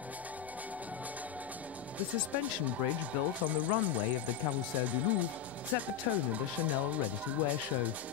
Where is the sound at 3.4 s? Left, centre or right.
Right.